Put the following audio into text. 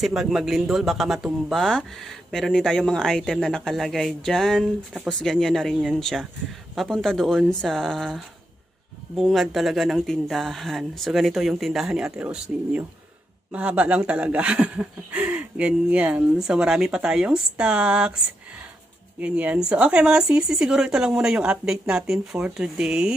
Maglindol, baka matumba. Meron din tayo mga item na nakalagay dyan. Tapos ganyan na rin yan siya. Papunta doon sa bungad talaga ng tindahan. So ganito yung tindahan ni Ate Rose ninyo. Mahaba lang talaga. Ganyan. So marami pa tayong stocks. Ganyan. So okay mga sisi, siguro ito lang muna yung update natin for today.